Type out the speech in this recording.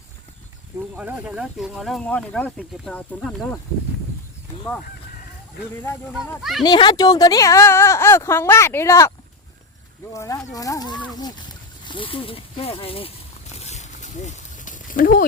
จูงเอาเลยใช่แล้วจูงเอาเลย งัวนี่เด้อ สิจะไปเอาตัวนั้นเด้อ เห็นบ่ อยู่นี่นะ อยู่นี่นะ นี่เฮาจูงตัวนี้ เออ ของบ้านนี่ดอก อยู่นะ อยู่นะ นี่ นี่ นี่ ตู้แก้ให้นี่ มันฮู้